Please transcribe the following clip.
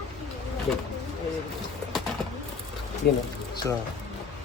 ये लो। अच्छा।